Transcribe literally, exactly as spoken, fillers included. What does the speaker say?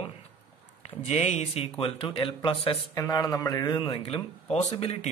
J is equal to L plus S എന്നാണ് നമ്മൾ എഴുതുന്നതെങ്കിലും possibility.